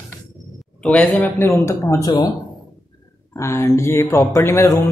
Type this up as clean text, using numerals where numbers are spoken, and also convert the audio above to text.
तो गाइस मैं अपने रूम तक पहुंच चुका हूँ एंड ये प्रॉपरली मेरा रूम।